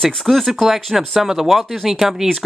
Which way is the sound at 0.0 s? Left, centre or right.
Centre.